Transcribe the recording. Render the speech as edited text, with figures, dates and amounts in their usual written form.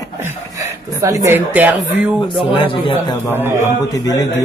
Tosali bainterview. Solange Diata, bambote ebele.